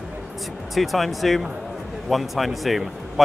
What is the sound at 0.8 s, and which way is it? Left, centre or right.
Speech, centre.